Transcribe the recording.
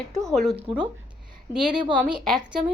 একটু হলুদ গুঁড়ো। দিয়ে দেবো আমি 1 চামচ।